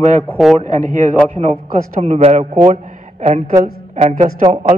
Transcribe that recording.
Numeric code, and here is option of custom numeric code and custom.